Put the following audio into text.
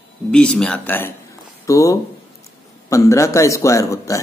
बीच में आता है। तो 15 का स्क्वायर होता है।